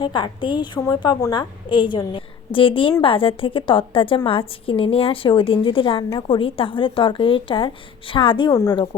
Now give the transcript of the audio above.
কাটতেই সময় পাবো না, এই জন্যে। যেদিন বাজার থেকে তরতাজা মাছ কিনে নিয়ে আসে ওই দিন যদি রান্না করি তাহলে তরকারিটার স্বাদই অন্যরকম।